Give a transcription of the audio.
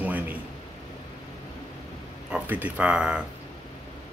20 or 55.